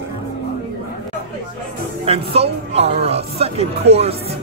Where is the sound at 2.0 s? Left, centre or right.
Centre.